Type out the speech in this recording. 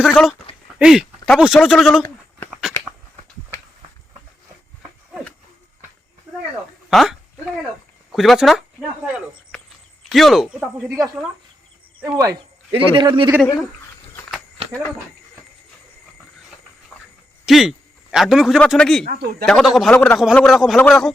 ভিতরে চলো। এই তাপস, চলো চলো চলো। হ্যাঁ, খুঁজে পাচ্ছ না? কি হলো? তাপস এদিকে আসলো না? এ ভাই, এদিকে দেখো, তুমি এদিকে দেখো না। কি একদমই খুঁজে পাচ্ছ নাকি? দেখো দেখো, ভালো করে দেখো, ভালো করে দেখো, ভালো করে দেখো।